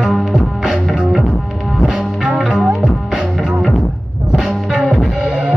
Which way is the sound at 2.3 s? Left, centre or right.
Centre.